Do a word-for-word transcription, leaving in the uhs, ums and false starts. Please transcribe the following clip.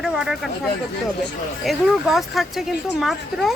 Order confirm করতে হবে। এগুলোর গজ থাকছে কিন্তু মাত্র।